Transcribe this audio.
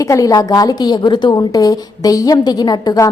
ఇలా గాలికి ఎగురుతూ ఉంటే దెయ్యం దిగినట్టుగా.